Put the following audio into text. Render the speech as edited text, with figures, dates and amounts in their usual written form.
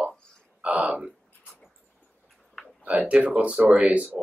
Difficult stories.